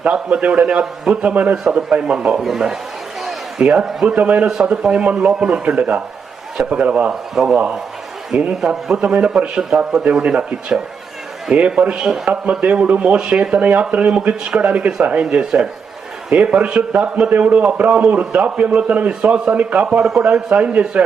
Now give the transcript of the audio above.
ఆత్మ దేవుడు అనే అద్భుతమైన సదుపాయం మన లోపల ఉన్నాయి. ఈ అద్భుతమైన సదుపాయం మన లోపల ఉంటుండగా చెప్పగలవా, ప్రభా, ఇంత అద్భుతమైన పరిశుద్ధాత్మ దేవుడిని నాకు ఇచ్చావు. ఏ పరిశుద్ధాత్మ దేవుడు మోషే తన యాత్రని ముగించుకోవడానికి సహాయం చేశాడు. ఏ పరిశుద్ధాత్మ దేవుడు అబ్రాము వృద్ధాప్యంలో తన విశ్వాసాన్ని కాపాడుకోవడానికి సహాయం చేశాడు.